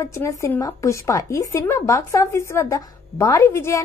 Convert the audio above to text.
వచ్చిన సినిమా పుష్ప. ఈ cinema box office వద్ద భారీ విజయాన్ని.